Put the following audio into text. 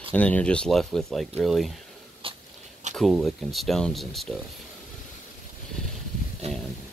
And then you're just left with like really cool looking stones and stuff. And